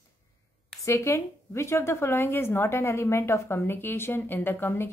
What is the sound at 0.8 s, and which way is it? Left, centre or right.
A woman's voice, left.